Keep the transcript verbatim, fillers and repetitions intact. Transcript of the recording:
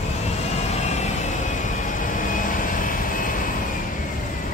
(no speech)